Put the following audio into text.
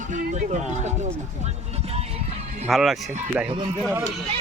ভালো লাগছে, যাই হোক।